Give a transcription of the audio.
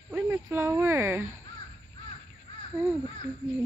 Uy, may flower. Ah,